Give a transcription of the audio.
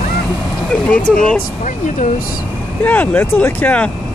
Het moet erop. Spanje dus. Ja, letterlijk ja.